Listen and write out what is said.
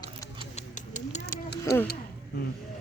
ம்.